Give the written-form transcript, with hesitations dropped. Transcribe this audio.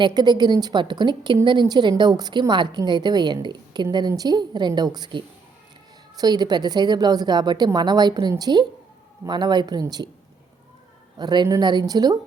Neck దగ్గర నుంచి పట్టుకుని కింద నుంచి రెండో హుక్స్కి మార్కింగ్ అయితే వేయండి. కింద నుంచి రెండో హుక్స్కి. సో ఇది పెద్ద సైజు బ్లౌజ్ కాబట్టి మన వైపు నుంచి 2.5 ఇంచులు.